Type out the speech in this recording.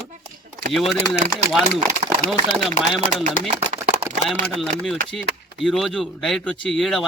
ఎవరు ఏమిటంటే వాళ్ళు అనవసరంగా మాయమాటలు నమ్మి వచ్చి ఈరోజు డైరెక్ట్ వచ్చి ఏడ.